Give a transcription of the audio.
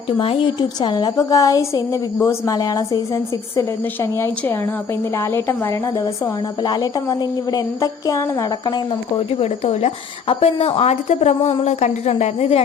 To my YouTube channel. അപ്പോൾ guys, ഇന്ന് big boss Malayalam season 6-ൽ ഇന്ന് ശനിയാഴ്ചയാണ്. അപ്പോൾ ഇന്ന് ലാലേട്ടൻ വരണ ദിവസമാണ്. അപ്പോൾ ലാലേട്ടൻ വന്ന് ഇനി ഇവിടെ എന്തൊക്കെയാണ് നടക്കണമെന്ന് നമുക്ക് ഒരു പിടുത്തമില്ല. അപ്പോൾ ഇന്ന് ആദ്യത്തെ പ്രൊമോ നമ്മൾ കണ്ടിട്ടുണ്ടായിരുന്നു. ഇത്.